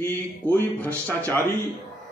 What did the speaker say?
कि कोई भ्रष्टाचारी।